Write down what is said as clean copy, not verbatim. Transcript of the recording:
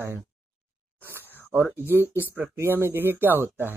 है। और ये इस प्रक्रिया में देखिए क्या होता है।